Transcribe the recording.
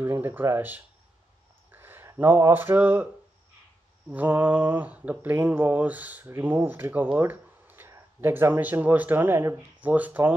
During the crash. Now after the plane was removed, recovered, the examination was done and it was found.